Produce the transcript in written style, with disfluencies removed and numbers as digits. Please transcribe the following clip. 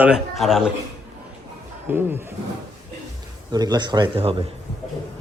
আরামে। এগুলো সরাইতে হবে।